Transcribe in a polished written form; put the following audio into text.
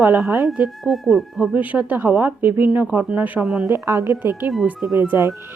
বলা হয় যে কুকুর ভবিষ্যতে হওয়া বিভিন্ন ঘটনা সম্বন্ধে আগে থেকেই বুঝতে পেরে যায়।